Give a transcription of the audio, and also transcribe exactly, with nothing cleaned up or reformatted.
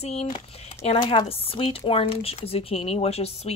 And I have sweet orange zucchini, which is sweet.